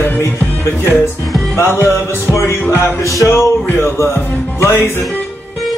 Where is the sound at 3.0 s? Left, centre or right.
Left.